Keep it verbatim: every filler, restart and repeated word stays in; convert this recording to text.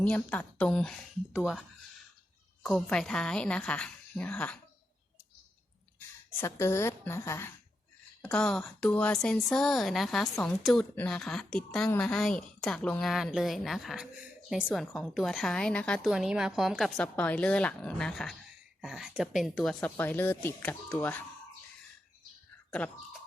เมียมตัดตรงตัว โคมไฟท้ายนะคะนะคะ สเกิร์ตนะคะ แล้วก็ตัวเซ็นเซอร์นะคะสองจุดนะคะ ติดตั้งมาให้จากโรงงานเลยนะคะ ในส่วนของตัวท้ายนะคะ ตัวนี้มาพร้อมกับสปอยเลอร์หลังนะคะ จะเป็นตัวสปอยเลอร์ติดกับตัว กระ